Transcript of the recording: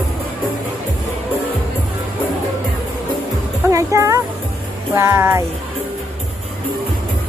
ว่าไงจ๊ะ วาย